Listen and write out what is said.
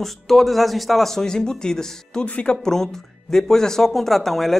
Todas as instalações embutidas. Tudo fica pronto. Depois é só contratar um